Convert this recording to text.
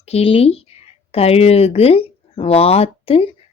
கிளி, கழுகு, வாத்து.